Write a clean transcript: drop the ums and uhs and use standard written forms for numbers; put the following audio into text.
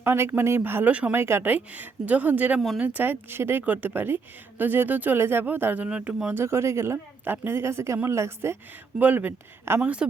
অনেক মানে ভালো সময় কাটাই, যখন যেটা মনে চায় সেটাই করতে পারি। তো যেহেতু চলে যাব তার জন্য একটু মজা করে গেলাম। আপনাদের কাছে কেমন লাগছে বলবেন। আমার কাছে।